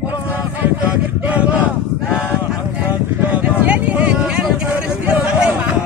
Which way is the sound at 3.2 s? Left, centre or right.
Centre.